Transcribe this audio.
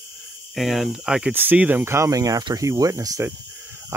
And I could see them coming after he witnessed it.